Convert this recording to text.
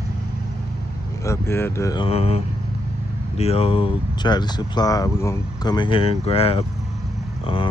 Up here at the old Tractor Supply, we're gonna come in here and grab.